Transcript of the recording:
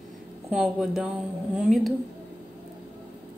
Com algodão úmido.